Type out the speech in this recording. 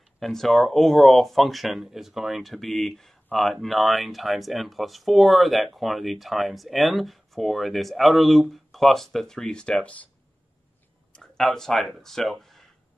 And so our overall function is going to be 9 times n plus 4, that quantity times n for this outer loop, plus the 3 steps outside of it. So